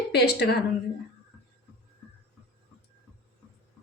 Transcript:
Paste घालून घेऊया.